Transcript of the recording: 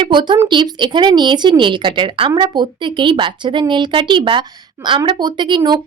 প্রথম টিপস, এখানে নিয়েছি নেল কাটার। আমরা প্রত্যেকেই বাচ্চাদের নেল কাটি বা আমরা প্রত্যেকেই নখ।